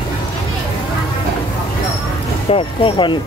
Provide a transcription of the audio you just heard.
Koj